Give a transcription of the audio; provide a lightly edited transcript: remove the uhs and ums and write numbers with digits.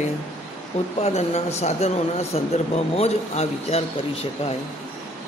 ઉત્પાદનના સાધનોના સંદર્ભમાં જ આ વિચાર કરી શકાય.